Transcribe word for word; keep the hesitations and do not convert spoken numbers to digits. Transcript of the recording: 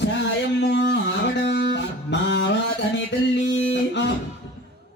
ఛాయమ్మో. అవును. పద్మావతని తల్లి. ఆ.